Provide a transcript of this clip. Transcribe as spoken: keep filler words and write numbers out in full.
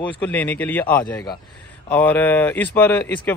वो इसको लेने के लिए आ जाएगा। और इस पर इसके।